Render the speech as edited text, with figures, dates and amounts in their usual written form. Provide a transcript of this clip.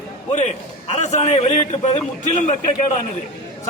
ஒரு அரசாணையை வெளியிட்டிருப்பது முற்றிலும் வெட்கக்கேடானது.